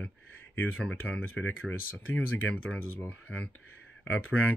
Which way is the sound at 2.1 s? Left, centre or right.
Left.